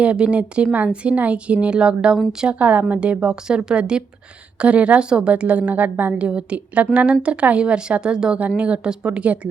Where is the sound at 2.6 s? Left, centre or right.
Right.